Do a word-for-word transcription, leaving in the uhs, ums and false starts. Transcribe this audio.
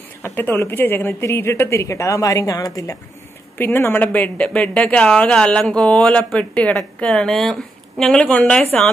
അറ്റത്ത് ഒളിപ്പിച്ച് വെച്ചേക്കുന്നത്. ഇത്തിരി ഇരുട്ടത്തിരിക്കട്ടെ, അതാകുമ്പോൾ ആരും കാണത്തില്ല. പിന്നെ നമ്മുടെ ബെഡ് ബെഡൊക്കെ ആകെ അലങ്കോലപ്പെട്ട് കിടക്കുകയാണ്. ഞങ്ങൾ കൊണ്ടുപോയ സാധനം.